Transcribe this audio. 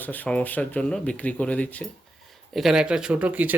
সমস্যার জন্য বিক্রি করে দিচ্ছে। এখানে একটা ছোট কিচেন।